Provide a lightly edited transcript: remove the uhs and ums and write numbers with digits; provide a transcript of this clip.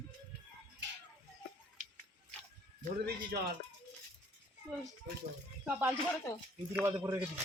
ধরে দিয়েছি, চল। সব বালতি ভরে তো। এই দুটো বালতি ভরে রেখেছি।